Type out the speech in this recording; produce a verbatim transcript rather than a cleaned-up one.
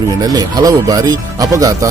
ತಿರುವಿನಲ್ಲಿ ಹಲವು ಬಾರಿ ಅಪಘಾತ.